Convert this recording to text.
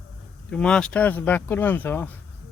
তুই মাছ টাছ বাক করবান।